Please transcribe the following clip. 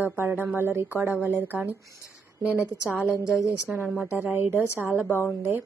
పడడం వల్ల రికార్డ్ అవ్వలేదు. కానీ నేనైతే చాలా ఎంజాయ్ చేసినాను అనమాట. రైడ్ చాలా బాగుండే.